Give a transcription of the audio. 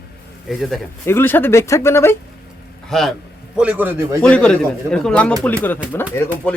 এই যে দেখেন। এগুলির সাথে ব্যাগ থাকবে না ভাই? হ্যাঁ, পলি করে দিব। পলি করে দিবেন, এরকম লম্বা পলি করে থাকবে না? এরকম পলি।